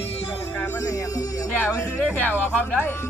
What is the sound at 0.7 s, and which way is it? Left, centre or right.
Speech, left.